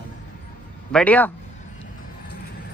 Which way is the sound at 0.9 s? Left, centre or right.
Centre.